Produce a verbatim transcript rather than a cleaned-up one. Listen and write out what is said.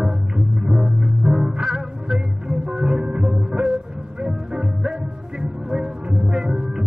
I'm Satan.